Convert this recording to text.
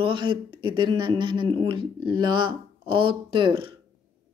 راحت قدرنا ان إحنا نقول la hauteur.